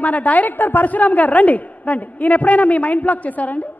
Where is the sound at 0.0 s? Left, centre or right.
Left.